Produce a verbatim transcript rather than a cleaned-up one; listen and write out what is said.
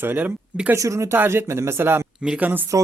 Söylerim. Birkaç ürünü tercih etmedim. Mesela Milka'nın.